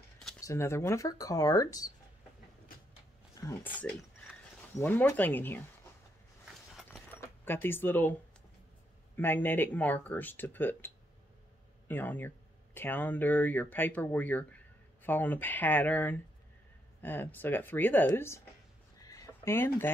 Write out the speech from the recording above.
There's another one of her cards. Let's see. One more thing in here. Got these little magnetic markers to put, you know, on your calendar, your paper where you're following a pattern. So I got three of those. And that.